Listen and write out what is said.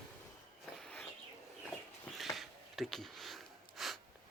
এটা কি?